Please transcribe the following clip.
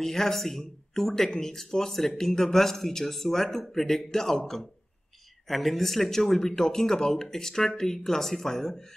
We have seen two techniques for selecting the best features so as to predict the outcome. And in this lecture, we'll be talking about ExtraTree classifier.